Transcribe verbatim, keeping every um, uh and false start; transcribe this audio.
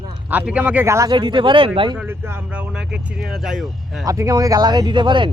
আপনি কি আমাকে গালাগালি দিতে পারেন ভাই? আমরা ওনাকে চিনি না, যাই হোক। আপনি কি আমাকে গালাগালি দিতে পারেন?